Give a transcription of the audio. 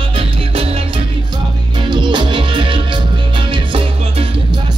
Leave the lights be.